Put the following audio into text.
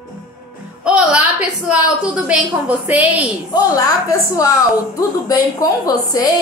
Olá, pessoal, tudo bem com vocês? Olá, pessoal, tudo bem com vocês?